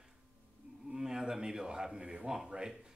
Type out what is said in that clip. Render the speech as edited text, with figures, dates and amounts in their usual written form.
Yeah, that maybe it'll happen, maybe it won't, right?